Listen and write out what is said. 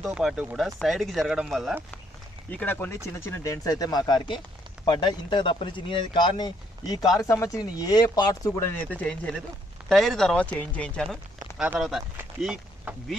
తో పాటు కూడా సైడ్కి జరగడం వల్ల ఇక్కడ కొన్ని చిన్న చిన్న డెంట్స్ అయితే మా కార్కి పడ్డాయి. ఇంత తప్పనించి నేను ఈ కార్కి సంబంధించిన ఏ పార్ట్స్ కూడా నేనైతే చేంజ్ చేయలేదు. టైర్ తర్వాత చేంజ్ చేయించాను. ఆ తర్వాత ఈ.